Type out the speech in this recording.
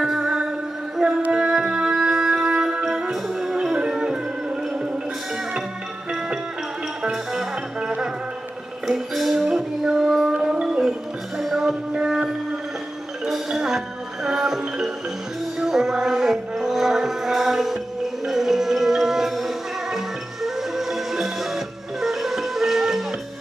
งามงาม สิบนิ้วน้อยพนมนำกล่าวคำด้วยพรชัย